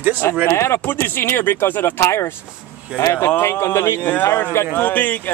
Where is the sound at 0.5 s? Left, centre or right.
Left.